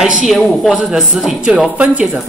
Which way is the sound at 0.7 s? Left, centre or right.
Centre.